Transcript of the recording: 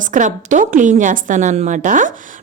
స్క్రబ్తో clean చేస్తాను అనమాట.